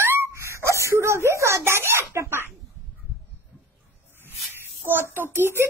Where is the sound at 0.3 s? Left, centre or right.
Right.